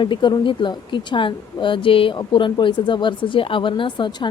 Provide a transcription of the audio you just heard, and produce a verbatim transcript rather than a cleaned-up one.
पलटी करून घेतलं की छान जे पुरणपोळीचं जवळचं जे आवरण असतं छान.